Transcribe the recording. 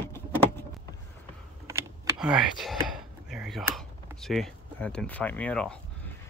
All right, there we go. See, that didn't fight me at all.